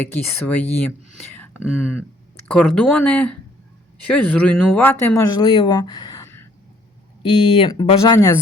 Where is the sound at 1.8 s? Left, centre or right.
Centre.